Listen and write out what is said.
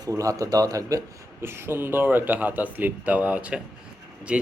ফুল হাতা দেওয়া থাকবে, খুব সুন্দর একটা হাতা স্লিভ দেওয়া আছে। যে।